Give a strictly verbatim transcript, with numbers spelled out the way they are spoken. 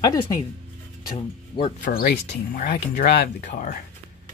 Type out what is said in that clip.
I just need to work for a race team where I can drive the car.